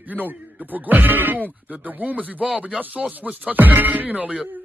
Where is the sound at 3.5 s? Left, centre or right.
Right.